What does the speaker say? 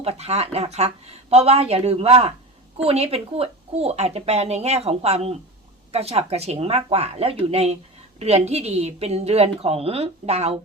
ปะทะนะคะ เพราะว่าอย่าลืมว่าคู่นี้เป็นคู่อาจจะแปลในแง่ของความกระฉับกระเฉงมากกว่า แล้วอยู่ในเรือนที่ดีเป็นเรือนของดาว